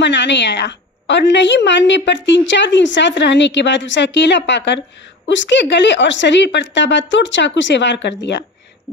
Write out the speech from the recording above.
मनाने आया और नहीं मानने पर 3-4 दिन साथ रहने के बाद उसे अकेला पाकर उसके गले और शरीर पर ताबड़तोड़ चाकू से वार कर दिया।